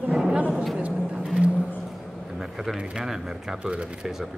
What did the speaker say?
Americano cosa vi aspettate? Il mercato americano è il mercato della difesa più